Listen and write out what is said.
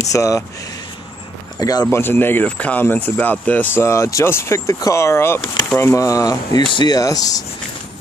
I got a bunch of negative comments about this. Just picked the car up from UCS.